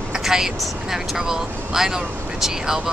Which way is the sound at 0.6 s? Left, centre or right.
Centre.